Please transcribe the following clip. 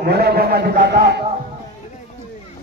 మూడవ బహుమతి దాత.